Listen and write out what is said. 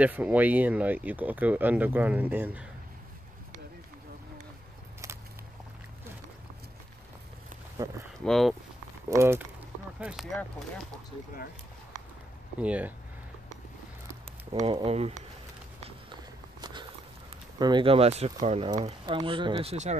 Different way in, like you've got to go underground and in. Well, We're close to the airport. The airport's over there. Yeah. Well, let me go back to the car now. We're going to go to this other.